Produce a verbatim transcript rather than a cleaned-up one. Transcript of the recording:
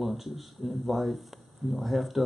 Lunches, invite, you know, a half dozen.